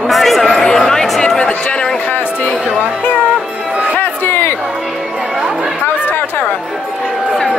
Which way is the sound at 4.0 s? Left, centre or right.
Left.